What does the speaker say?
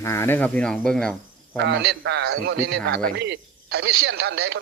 หาเด้อครับพี่น้องเบิ่งแล้วพอมา เน้นหางวดนี้เน้นหา ถ้ามีเซียนท่านใดเพิ่น